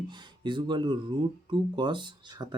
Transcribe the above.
is equal to root 2 cos 27।